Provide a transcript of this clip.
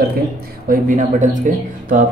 करके, वही बिना बटन्स के। तो आप।